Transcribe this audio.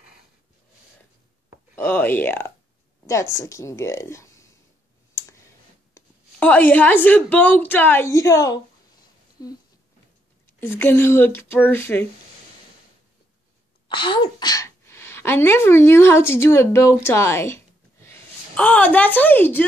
Oh yeah, that's looking good. Oh, he has a bow tie, yo. It's gonna look perfect. How? I never knew how to do a bow tie. Oh, that's how you do.